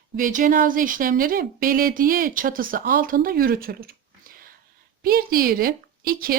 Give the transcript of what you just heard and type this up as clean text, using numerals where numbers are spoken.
Ve cenaze işlemleri belediye çatısı altında yürütülür. Bir diğeri 2.